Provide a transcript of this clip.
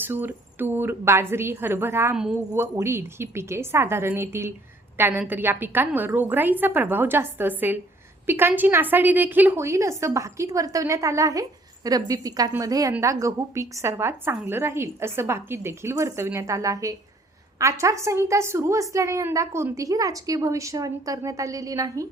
मसूर, तूर, बाजरी, हरभरा, मूग व उडीद ही पिके साधारण येतील. त्यानंतर या पिकांवर रोगराईचा प्रभाव जास्त असेल. पिकांची नासाडी देखील होईल असं भाकीत वर्तवण्यात आलं आहे. रब्बी पिकांमध्ये यंदा गहू पीक सर्वात चांगलं राहील असं भाकीत देखील वर्तवण्यात आलं आहे. आचारसंहिता सुरू असल्याने यंदा कोणतीही राजकीय भविष्यवाणी करण्यात आलेली नाही.